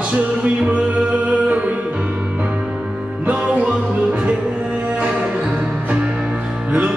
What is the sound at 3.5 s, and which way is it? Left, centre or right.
Music, right.